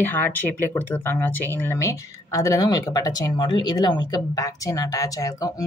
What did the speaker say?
Heart ஷேப்லேயே கொடுத்துருப்பாங்க செயின்லுமே. அதில் தான் உங்களுக்கு butter chain model. இதில் உங்களுக்கு back chain attach ஆகிருக்கும்.